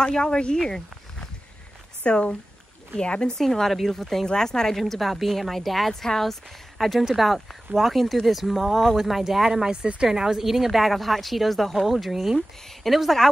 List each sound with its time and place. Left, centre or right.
0.0 s speech: centre
2.0 s speech: left
3.0 s speech: left; by 13.3 s centre